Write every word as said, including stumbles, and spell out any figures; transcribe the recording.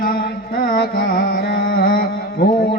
ગુણ.